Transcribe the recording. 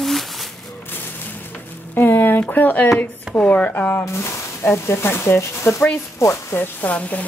And quail eggs for a different dish, the braised pork dish that I'm going to